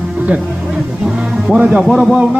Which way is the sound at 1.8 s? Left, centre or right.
Centre.